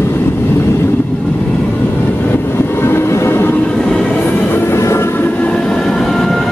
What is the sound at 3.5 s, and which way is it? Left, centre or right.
Train, centre.